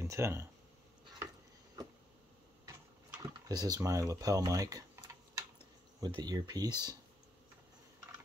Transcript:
Antenna. This is my lapel mic with the earpiece.